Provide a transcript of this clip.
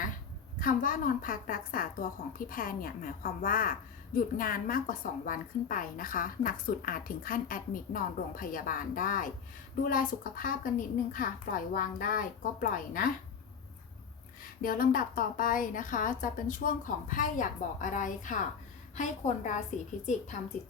คำว่านอนพักรักษาตัวของพี่แพนเนี่ยหมายความว่าหยุดงานมากกว่า 2 วันขึ้นไปนะคะ หนักสุดอาจถึงขั้น admit นอนโรงพยาบาลได้ ดูแลสุขภาพกันนิดนึงค่ะ ปล่อยวางได้ก็ปล่อยนะ เดี๋ยวลำดับต่อไปนะคะ จะเป็นช่วงของไพ่อยากบอกอะไรค่ะ ให้คนราศีพิจิกทำจิต